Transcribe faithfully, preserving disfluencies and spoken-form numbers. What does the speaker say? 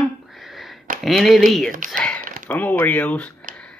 And it is from Oreos.